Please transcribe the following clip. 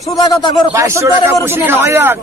সোজা কথা, গরু 2200 টাকা পুষি খাওয়াইয়া।